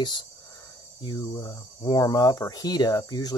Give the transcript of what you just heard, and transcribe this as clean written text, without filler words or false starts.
You warm up or heat up. Usually